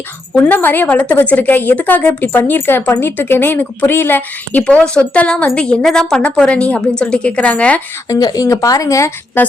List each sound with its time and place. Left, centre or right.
0.3 s a woman's voice: left
4.6 s a woman's voice: centre
8.1 s speech: left
9.4 s a woman's voice: left